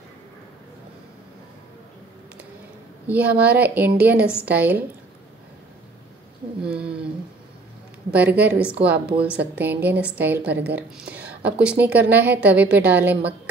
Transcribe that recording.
ये हमारा Indian style burger, इसको आप बोल सकते हैं Indian style burger. अब कुछ नहीं करना है, तवे पे डालें मक्खन।